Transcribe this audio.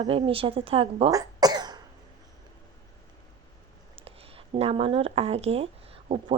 মিশাতে থাকবো। নামানোর আগে উপর।